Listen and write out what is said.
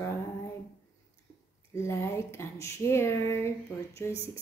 Like and share for Joy.